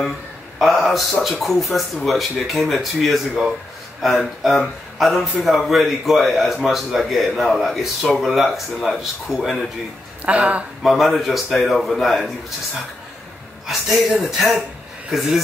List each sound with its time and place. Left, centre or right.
0.6 s a man's voice: centre
10.2 s speech: right
10.8 s a man's voice: centre
13.7 s a man's voice: centre